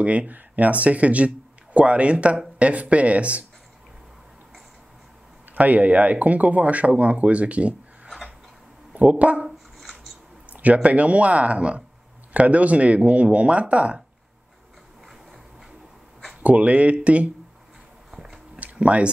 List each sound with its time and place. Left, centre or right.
0.0 s speech: right
5.5 s speech: right
9.2 s speech: right
9.8 s dishes: centre
10.5 s speech: right
16.4 s speech: right
18.1 s biting: centre
18.6 s a sound: right